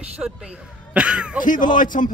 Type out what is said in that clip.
Should be. Keep the light on.